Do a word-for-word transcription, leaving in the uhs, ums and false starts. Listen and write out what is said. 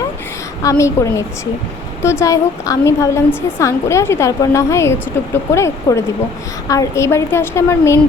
আমিই করে নিচ্ছি। তো যাই হোক, আমি ভাবলাম যে স্নান করে আসি, তারপর না হয় হচ্ছে টুকটুক করে করে দিব। আর এই বাড়িতে আসলে আমার মেন।